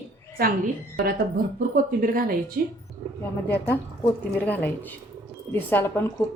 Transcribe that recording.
चांगली. तर आता भरपूर कोथिंबीर घालायची यामध्ये. आता कोथिंबीर घालायची, दिसायला पण खूप.